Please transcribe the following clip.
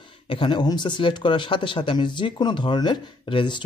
এখানে ওহমসে সিলেক্ট করার সাথে সাথে আমি যে কোনো ধরনের রেজিস্টর।